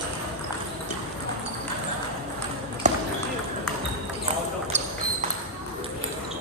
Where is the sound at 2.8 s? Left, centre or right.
Right.